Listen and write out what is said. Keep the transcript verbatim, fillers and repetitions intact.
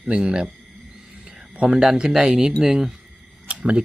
หนึ่งนะครับ พอมันดันขึ้นได้อีกนิดนึง มันจะ